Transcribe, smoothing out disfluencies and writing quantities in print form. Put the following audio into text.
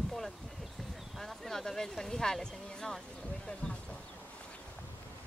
Pooled punktid. Aga noh, kuna ta veel seal niheles ja nii ja naa, siis ta võib veel vähem saada.